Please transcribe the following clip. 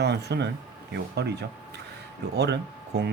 수는 요 얼이죠. 요 얼은